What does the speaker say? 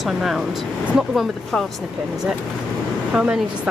Time round. It's not the one with the parsnip in, is it? How many does that